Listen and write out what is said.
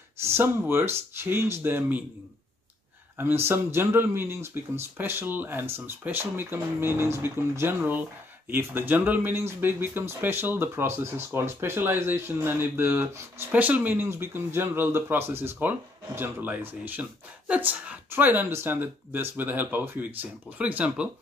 Some words change their meaning. I mean, some general meanings become special and some special meanings become general. If the general meanings become special, the process is called specialization, and if the special meanings become general, the process is called generalization. Let's try to understand this with the help of a few examples. For example,